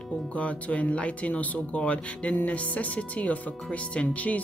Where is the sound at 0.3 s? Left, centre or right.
Left.